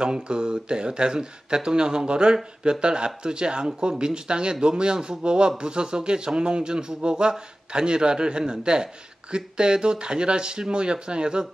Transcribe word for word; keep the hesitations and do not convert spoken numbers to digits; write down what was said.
정 그때요. 대선 대통령 선거를 몇 달 앞두지 않고 민주당의 노무현 후보와 무소속의 정몽준 후보가 단일화를 했는데, 그때도 단일화 실무 협상에서.